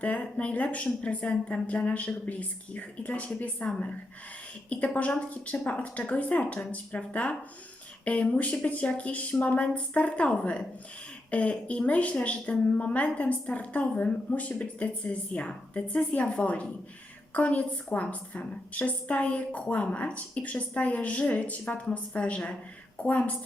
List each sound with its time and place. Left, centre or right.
0.0 s a woman's voice: left